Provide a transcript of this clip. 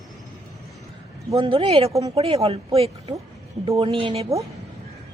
বন্ধুরা, এরকম করে অল্প একটু ডো নিয়ে নেব।